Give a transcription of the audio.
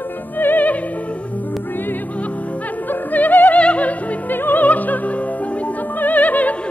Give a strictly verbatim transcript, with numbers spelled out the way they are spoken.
Mingle with the river, and the rivers with the ocean, the winds of heaven.